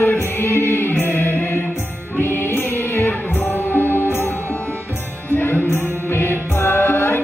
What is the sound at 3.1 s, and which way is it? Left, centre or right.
Music, left.